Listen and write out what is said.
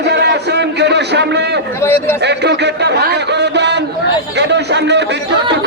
যারা আছেন গেটের সামনে একটু গেটটা ফাঁকা করে দেন, গেটের সামনে ভিড়টা একটু।